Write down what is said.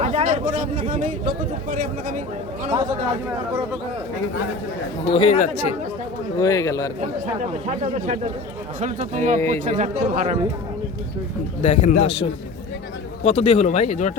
তারপরে আপনাকে আমি যতটুকু পারি আপনাকে আমি মানবতা দেখাচ্ছি, তারপরে হয়ে যাচ্ছে, হয়ে গেল আর কি। আসলে তো তোমার এই যে। খুব হারামি। দেখেন দর্শক, কত দিয়ে হলো ভাই এই জোড়াটা?